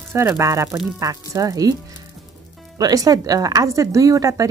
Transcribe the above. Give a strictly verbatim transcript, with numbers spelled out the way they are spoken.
र बारा पनि पाक्छ है। र यसलाई आज चाहिँ दुईवटा तरिका।